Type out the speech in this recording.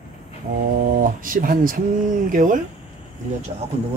10 한 3개월? 1년 조금 넘어.